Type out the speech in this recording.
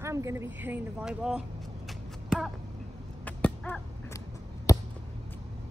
I'm gonna be hitting the volleyball up, up.